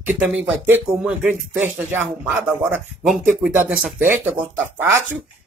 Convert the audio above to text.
Que também vai ter como uma grande festa já arrumada. Agora vamos ter cuidado nessa festa, agora tá fácil.